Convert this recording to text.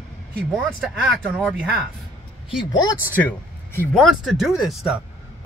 He wants to act on our behalf. He wants to. He wants to do this stuff.